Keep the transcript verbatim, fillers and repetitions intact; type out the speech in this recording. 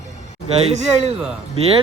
ಹೇಳಿದ್ಯಾ, ಹೇಳಿಲ್ವಾ? ಬೇಡ.